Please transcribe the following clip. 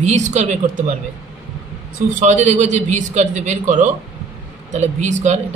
V square বের করতে পারবে খুব সহজে। দেখবে যে ভি স্কোয়ার যদি বের করো, তাহলে ভি স্কোয়ার।